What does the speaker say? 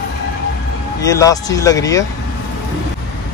ये लास्ट चीज़ लग रही है।